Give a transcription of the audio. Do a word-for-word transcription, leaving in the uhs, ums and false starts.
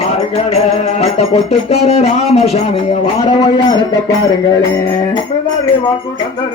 பட்ட பொட்டுக்கார ராமசாமிய வார ஒய்யாரத்தை பாருங்களே.